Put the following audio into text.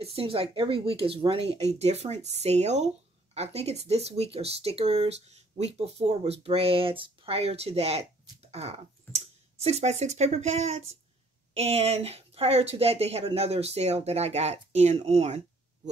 It seems like every week is running a different sale. I think it's this week or stickers. Week before was brads. Prior to that, 6x6 paper pads. And prior to that, they had another sale that I got in on.